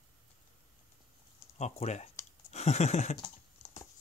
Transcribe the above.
あ、これ。